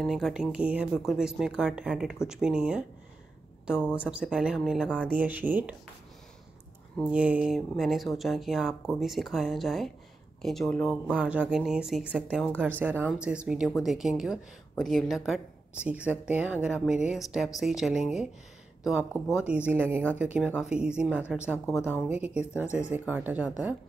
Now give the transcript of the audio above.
मैंने कटिंग की है, बिल्कुल भी इसमें कट एडिट कुछ भी नहीं है। तो सबसे पहले हमने लगा दी है शीट। ये मैंने सोचा कि आपको भी सिखाया जाए कि जो लोग बाहर जाके नहीं सीख सकते हैं वो घर से आराम से इस वीडियो को देखेंगे और ये वाला कट सीख सकते हैं। अगर आप मेरे स्टेप से ही चलेंगे तो आपको बहुत इजी लगेगा, क्योंकि मैं काफ़ी इजी मेथड से आपको बताऊंगी कि किस तरह से इसे काटा जाता है।